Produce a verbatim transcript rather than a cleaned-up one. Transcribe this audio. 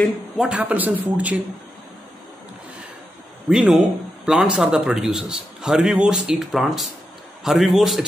What happens in food chain? We know plants are the producers. Herbivores eat plants. Herbivores.